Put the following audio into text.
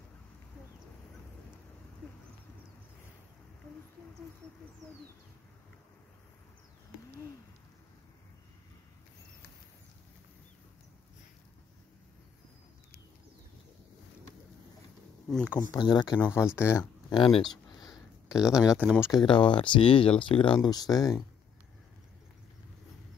Mi compañera que no falte, vean eso. Que ella también la tenemos que grabar. Sí, ya la estoy grabando a usted.